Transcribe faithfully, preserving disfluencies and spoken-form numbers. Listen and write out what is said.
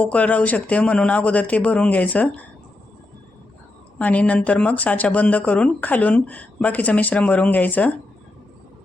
पोकळ राहू शकते, म्हणून अगोदर ते भरून घ्यायचं आणि नंतर मग साचा बंद करून खालून बाकीचं मिश्रण भरून घ्यायचं.